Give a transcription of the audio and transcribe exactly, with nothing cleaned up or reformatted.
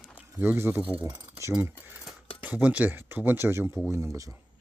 여기서도 보고 지금 두 번째, 두 번째 지금 보고 있는 거죠.